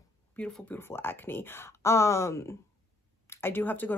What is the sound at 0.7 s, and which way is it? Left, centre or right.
Speech, left.